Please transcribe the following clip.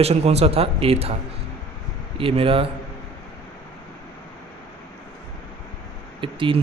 कौन सा था, ए था। ये मेरा ये 3।